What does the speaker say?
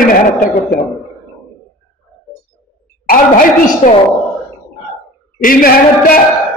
মেহনতটা করতে হবে। আর ভাই দোস্ত, এই মেহনতটা।